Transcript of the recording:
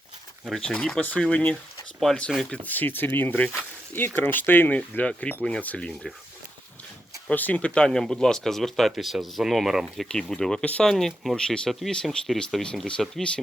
Рычаги посилені з пальцями під всі циліндри і кронштейни для кріплення циліндрів. По всім питанням, будь ласка, звертайтеся за номером, який буде в описанні: 068 488.